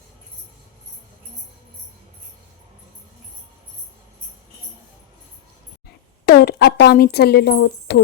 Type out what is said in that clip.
तर आता आम्ही चाललेलो आहोत.